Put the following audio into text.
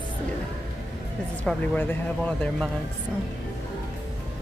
Yeah. This is probably where they have all of their mugs.